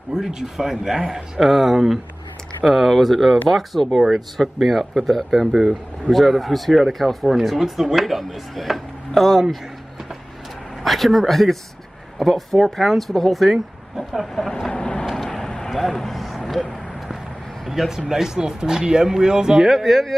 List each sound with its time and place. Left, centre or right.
0.1 s speech: centre
10.8 s speech: centre
14.7 s vehicle: left
15.7 s vehicle: centre
17.6 s speech: centre
19.7 s speech: centre